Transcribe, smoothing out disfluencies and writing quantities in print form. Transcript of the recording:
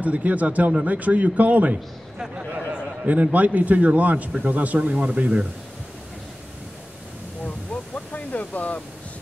To the kids, I tell them to make sure you call me and invite me to your lunch because I certainly want to be there. Or what kind of